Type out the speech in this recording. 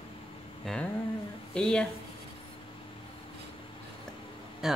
Iya.